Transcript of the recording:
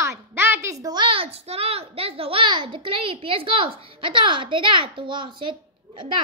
That is the world's strong. That's the world, the creepiest ghost. I thought that was it.